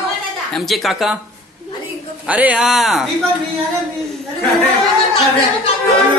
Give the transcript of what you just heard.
आमचे काका. अरे हा.